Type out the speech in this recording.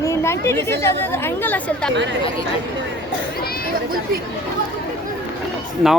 90 डिग्रीचा अँगल असेल तर. नाव.